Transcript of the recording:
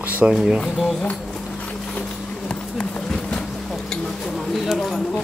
Sanyo.